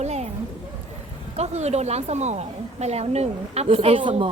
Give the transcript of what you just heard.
แรง ก็คือโดนล้างสมองไปแล้วหนึ่ง upsell